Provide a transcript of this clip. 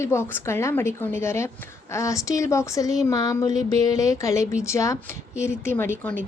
ಬಾಕ್ಸ್ಗಳನ್ನ ಮಡಿಕೊಂಡಿದ್ದಾರೆ. Steel box ಅಲ್ಲಿ ಮಾಮೂಲಿ ಬೇಳೆ, ಕಡಲೆ ಬೀಜ ಈ ರೀತಿ ಮಡಿಕೊಂಡಿದ್ದಾರೆ.